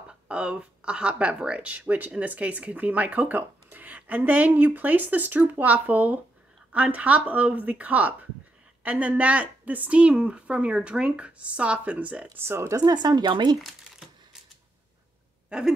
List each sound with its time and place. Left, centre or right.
0.3 s speech: centre
12.4 s speech: right
13.0 s speech: right
15.5 s a sound: centre